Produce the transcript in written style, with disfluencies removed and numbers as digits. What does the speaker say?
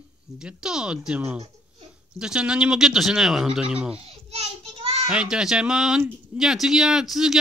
ゲットってもう。私は何もゲットしてないわ、本当にもう。じゃあ行ってきます。はい、いってらっしゃい。もう、じゃあ次は続き。